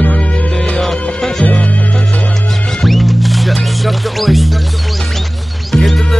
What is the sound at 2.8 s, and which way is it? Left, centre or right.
Music, centre.